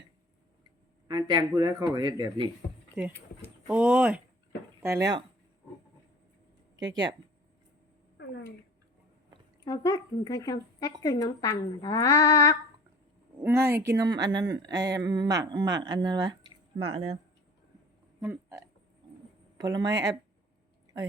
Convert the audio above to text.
งานแต่งผู้ใดเขาก็เฮ็ดแบบนี้ โอ้ย ตายแล้ว แกะ อะไร เราก็กินขนม ก็กินขนมปังดอก น่าจะกินน้ำอันนั้น ไอ้หมากอันนั้นวะ หมากอะไร มันผลไม้แอป